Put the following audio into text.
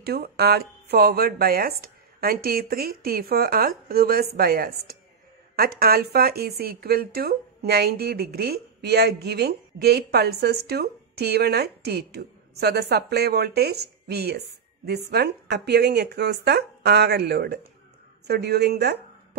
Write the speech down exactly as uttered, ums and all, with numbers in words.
Two are forward biased and T three, T four are reverse biased. At alpha is equal to ninety degree, we are giving gate pulses to T one and T two. So the supply voltage V S, this one appearing across the R L load. So during the